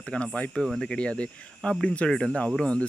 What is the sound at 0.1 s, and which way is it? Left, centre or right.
Speech, centre.